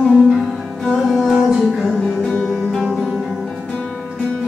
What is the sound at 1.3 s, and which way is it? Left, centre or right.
Music, centre.